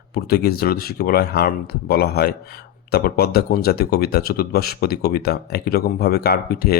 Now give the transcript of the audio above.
Portuguese জলদস্যুকে বলা হয় হার্মদ বলা হয়। তারপর পদ্মা কোন জাতীয় কবিতা? চতুর্দশপদী কবিতা। একই রকমভাবে কার পিঠে?